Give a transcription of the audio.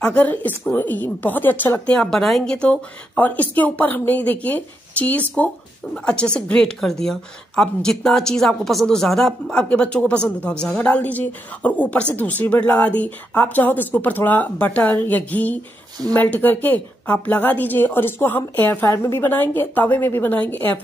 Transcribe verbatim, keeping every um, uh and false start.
अगर इसको बहुत ही अच्छा लगते हैं आप बनाएंगे तो। और इसके ऊपर हमने देखिए चीज़ को अच्छे से ग्रेट कर दिया। आप जितना चीज़ आपको पसंद हो, ज़्यादा आपके बच्चों को पसंद हो तो आप ज़्यादा डाल दीजिए। और ऊपर से दूसरी ब्रेड लगा दी। आप चाहो तो इसके ऊपर थोड़ा बटर या घी मेल्ट करके आप लगा दीजिए। और इसको हम एयर फ्रायर में भी बनाएंगे, तवे में भी बनाएंगे, एयर।